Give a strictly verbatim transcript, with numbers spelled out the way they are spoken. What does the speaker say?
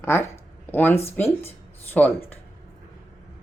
R one pinch salt.